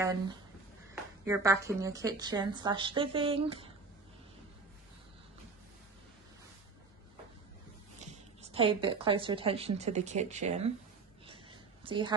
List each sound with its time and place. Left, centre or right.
1.2 s a woman's voice: centre
8.4 s a woman's voice: centre
11.8 s a woman's voice: centre